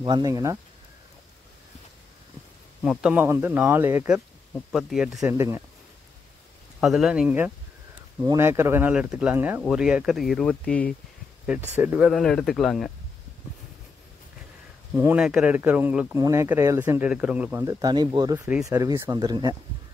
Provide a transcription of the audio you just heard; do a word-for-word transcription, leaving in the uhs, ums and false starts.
வந்தீங்கன்னா மொத்தமாக வந்து நாலு ஏக்கர் முப்பத்தி எட்டு சென்ட்டுங்க. அதில் நீங்கள் மூணு ஏக்கர் வேணாலும் எடுத்துக்கலாங்க. ஒரு ஏக்கர் இருபத்தி எட்டு சென்ட் வேணாலும் எடுத்துக்கலாங்க. மூணு ஏக்கர் எடுக்கிறவங்களுக்கு, மூணு ஏக்கர் ஏழு சென்ட் எடுக்கிறவங்களுக்கு வந்து தனி bore free service வந்துருங்க.